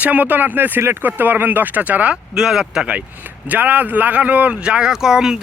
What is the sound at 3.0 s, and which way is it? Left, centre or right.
Speech, right.